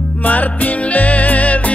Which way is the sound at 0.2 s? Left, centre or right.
Left.